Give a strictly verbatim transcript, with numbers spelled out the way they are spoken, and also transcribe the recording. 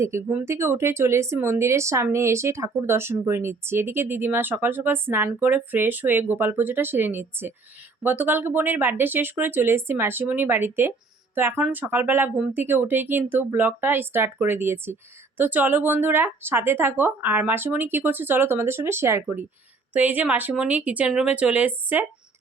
থেকে ঘুম থেকে উঠে চলে এসেছি মন্দিরের সামনে, এসে ঠাকুর দর্শন করে নিচ্ছি। এদিকে দিদিমা সকাল সকাল স্নান করে ফ্রেশ হয়ে গোপাল পুজোটা সেরে নিচ্ছে। গতকালকে বোনের বার্থডে শেষ করে চলে এসেছি মাসিমণি বাড়িতে। তো এখন সকালবেলা ঘুম থেকে উঠেই কিন্তু ব্লগটা স্টার্ট করে দিয়েছি। তো চলো বন্ধুরা, সাথে থাকো। আর মাসিমণি কী করছে চলো তোমাদের সঙ্গে শেয়ার করি। তো এই যে মাসিমণি কিচেন রুমে চলে এসছে।